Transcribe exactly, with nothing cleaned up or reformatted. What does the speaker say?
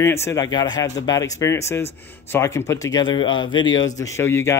It. I gotta have the bad experiences so I can put together uh, videos to show you guys.